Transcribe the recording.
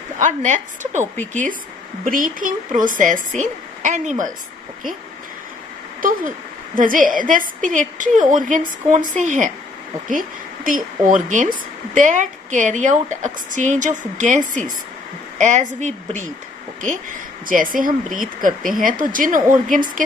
Our next topic is breathing process in animals. Okay, तो respiratory organs कौन से हैं? Okay, the organs that carry out exchange of gases as we breathe. Okay, जैसे हम breathe करते हैं तो जिन ऑर्गन्स के